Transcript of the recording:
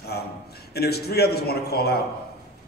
And there's three others I want to call out.